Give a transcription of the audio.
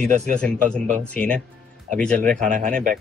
सीधा सीधा simple simple scene है। अभी चल रहे खाना खाने, बैक।